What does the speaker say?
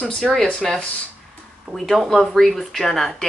Some seriousness. But we don't love Read with Jenna.